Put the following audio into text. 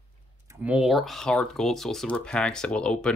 More HeartGold SoulSilver packs that will open.